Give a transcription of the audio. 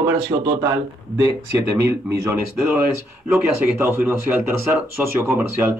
Comercio total de 7.000 millones de dólares, lo que hace que Estados Unidos sea el tercer socio comercial.